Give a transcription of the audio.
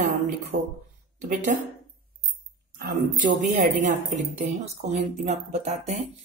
नाम लिखो। तो बेटा हम जो भी हेडिंग आपको लिखते हैं उसको हिंदी में आपको बताते हैं।